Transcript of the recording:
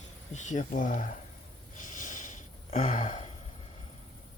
Еба.